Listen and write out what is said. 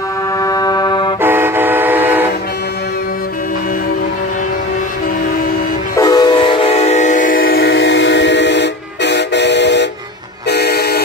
(no speech)